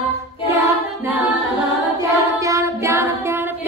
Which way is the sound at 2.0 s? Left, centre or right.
Centre.